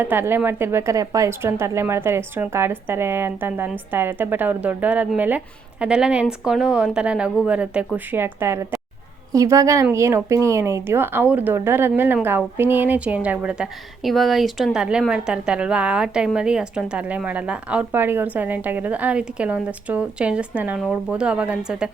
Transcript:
ತರಲೆ ಮಾಡ್ತಿರ್ಬೇಕಾದ್ರೆ ಯಪ್ಪ ಎಷ್ಟೊಂದು ತರಲೆ ಮಾಡ್ತಾರೆ, ಎಷ್ಟೊಂದು ಕಾಡಿಸ್ತಾರೆ ಅಂತಂದು ಅನ್ನಿಸ್ತಾ ಇರುತ್ತೆ. ಬಟ್ ಅವ್ರು ದೊಡ್ಡವರಾದ್ಮೇಲೆ ಅದೆಲ್ಲ ನೆನೆಸ್ಕೊಂಡು ಒಂಥರ ನಗು ಬರುತ್ತೆ, ಖುಷಿ ಆಗ್ತಾ ಇರುತ್ತೆ. ಇವಾಗ ನಮಗೇನು ಒಪಿನಿಯನ್ ಇದೆಯೋ ಅವ್ರು ದೊಡ್ಡವರಾದ್ಮೇಲೆ ನಮ್ಗೆ ಆ ಒಪಿನಿಯನ್ನೇ ಚೇಂಜ್ ಆಗಿಬಿಡುತ್ತೆ. ಇವಾಗ ಇಷ್ಟೊಂದು ತರಲೆ ಮಾಡ್ತಾ ಇರ್ತಾರಲ್ವ, ಆ ಟೈಮಲ್ಲಿ ಅಷ್ಟೊಂದು ತರಲೆ ಮಾಡಲ್ಲ, ಅವ್ರ ಪಾಡಿಗೆ ಅವ್ರು ಸೈಲೆಂಟಾಗಿರೋದು. ಆ ರೀತಿ ಕೆಲವೊಂದಷ್ಟು ಚೇಂಜಸ್ನ ನಾವು ನೋಡ್ಬೋದು. ಅವಾಗ ಅನಿಸುತ್ತೆ.